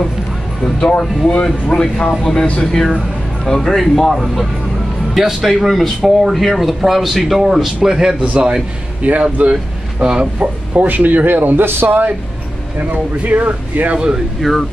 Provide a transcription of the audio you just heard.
The dark wood really complements it here. Very modern looking. Guest stateroom is forward here with a privacy door and a split head design. You have the portion of your head on this side, and over here you have your